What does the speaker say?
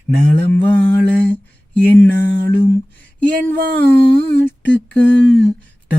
நலம் வாழ என்னாலும் என் வாழ்த்துக்கள்.